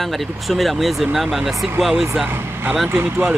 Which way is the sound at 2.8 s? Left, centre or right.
Right.